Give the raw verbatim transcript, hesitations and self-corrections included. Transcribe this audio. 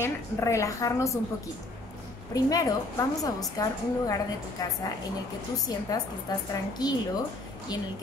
Relajarnos un poquito. Primero vamos a buscar un lugar de tu casa en el que tú sientas que estás tranquilo y en el que